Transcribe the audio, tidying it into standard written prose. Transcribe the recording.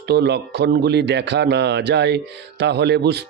লক্ষণগুলি দেখা না যায়, তাহলে বুঝতে